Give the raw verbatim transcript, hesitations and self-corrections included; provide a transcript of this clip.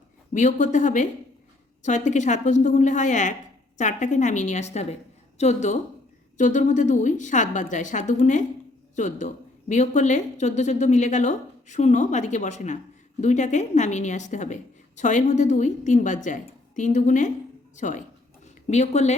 বিয়োগ করতে হবে, ছয় থেকে সাত পর্যন্ত গুনলে হয় এক, চারটাকে নামিয়ে নিয়ে আসতে হবে। চোদ্দো, চোদ্দোর মধ্যে দুই সাত বাদ যায়, সাত দুগুণে চোদ্দো। বিয়োগ করলে চোদ্দো চোদ্দো মিলে গেল, শূন্য বাদিকে বসে না, দুইটাকে নামিয়ে নিয়ে আসতে হবে। ছয়ের মধ্যে দুই তিন বাদ যায়, তিন দুগুণে ছয়। বিয়োগ করলে।